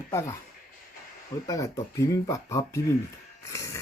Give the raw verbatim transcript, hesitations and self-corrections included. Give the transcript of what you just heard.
먹다가 먹다가 또 비빔밥 밥 비빕니다.